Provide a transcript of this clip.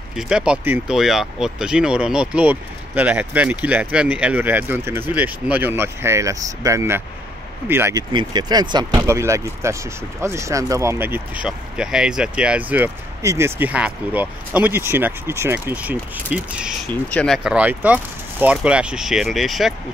Kis bepattintója, ott a zsinóron, ott lóg, le lehet venni, ki lehet venni, előre lehet dönteni az ülést, nagyon nagy hely lesz benne. Világít mindkét rendszámtábla világítás is, úgyhogy az is rendben van, meg itt is a helyzetjelző. Így néz ki hátulról. Amúgy itt sincsenek rajta parkolási sérülések.